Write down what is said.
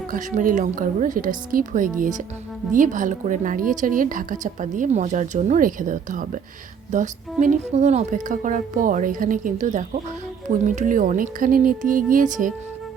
কাশ্মীরি লঙ্কার গুঁড়ো, সেটা স্কিপ হয়ে গিয়েছে। দিয়ে ভালো করে নাড়িয়ে চাড়িয়ে ঢাকা চাপা দিয়ে মজার জন্য রেখে দিতে হবে। 10 মিনিট মতন অপেক্ষা করার পর এখানে কিন্তু দেখো পুঁইমিটুলি অনেকখানি নেতিয়ে গিয়েছে।